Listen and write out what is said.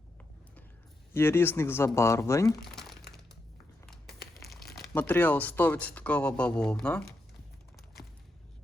Є різних забарвлень. Матеріал 100% бавовна.